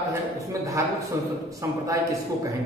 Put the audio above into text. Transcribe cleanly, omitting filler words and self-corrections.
है उसमें धार्मिक संप्रदाय किसको कहेंगे?